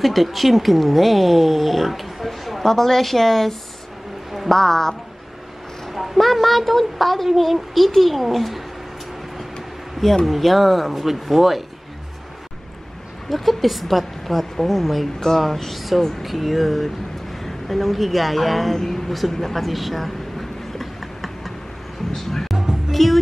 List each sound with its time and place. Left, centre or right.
0.0 s a woman's voice: centre
2.6 s a woman's voice: centre
5.9 s a child's voice: centre
10.2 s a woman's voice: centre
13.3 s a woman's voice: centre
19.3 s a sound: centre
22.1 s speech: centre
22.8 s music: centre